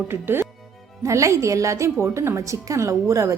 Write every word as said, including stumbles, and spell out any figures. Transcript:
போட்டுட்டு நல்லா இது எல்லாத்தையும் போட்டு நம்ம சிக்கனில் ஊற வச்சு.